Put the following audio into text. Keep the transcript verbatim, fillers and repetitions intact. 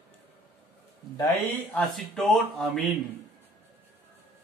Diacetone amine.